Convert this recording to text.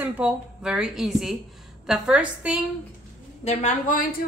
Simple, very easy. The first thing that I'm going to